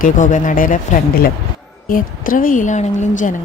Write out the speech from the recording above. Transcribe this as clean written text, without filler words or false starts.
ഗോപനടയുടെ ഫ്രണ്ടിൽ. എത്ര വെയിലാണെങ്കിലും ജനങ്ങൾ.